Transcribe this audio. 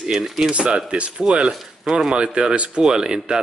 Inside this fuel, normally there is fuel in that.